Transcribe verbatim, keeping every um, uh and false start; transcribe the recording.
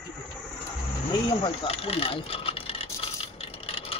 Mei yong hoi ka pun ngai.